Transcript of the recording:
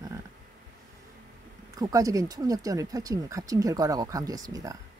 국가적인 총력전을 펼친 값진 결과라고 강조했습니다.